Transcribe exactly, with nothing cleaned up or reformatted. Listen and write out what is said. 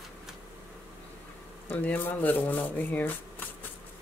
And then my little one over here.